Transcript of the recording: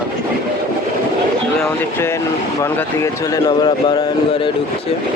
তবে আমাদের ট্রেন বনগাঁ থেকে চলে নবনারায়ণগড়ে ঢুকছে।